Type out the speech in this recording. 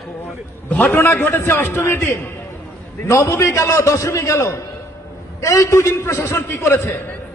ঘটনা ঘটেছে অষ্টমীর দিন, নবমী গেল, দশমী গেল, এই দুদিন প্রশাসন কি করেছে?